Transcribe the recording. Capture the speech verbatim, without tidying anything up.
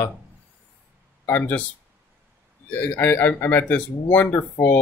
I'm just, I, I'm at this wonderful.